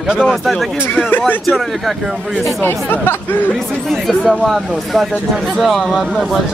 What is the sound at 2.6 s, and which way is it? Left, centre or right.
Speech, left.